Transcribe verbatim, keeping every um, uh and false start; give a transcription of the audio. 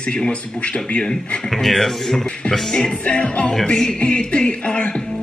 Irgendwas zu buchstabieren. Yes. Das, It's L O V E D R.